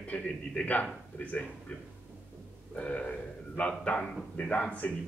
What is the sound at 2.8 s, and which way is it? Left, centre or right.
A man's voice, left.